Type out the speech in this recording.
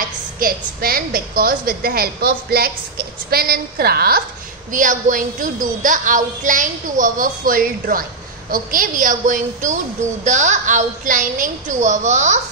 Sketch pen, because with the help of black sketch pen and craft we are going to do the outline to our full drawing. Okay, we are going to do the outlining to our